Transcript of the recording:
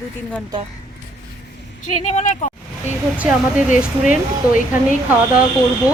2-3 ঘন্টা ট্রেনে মনে হয়। এই হচ্ছে আমাদের রেস্টুরেন্ট, তো এখানেই খাওয়া দাওয়া করব।